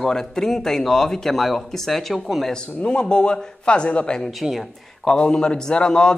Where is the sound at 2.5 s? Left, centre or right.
Centre.